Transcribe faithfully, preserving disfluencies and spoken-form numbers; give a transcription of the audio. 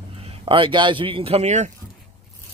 All right, guys, if you can come here.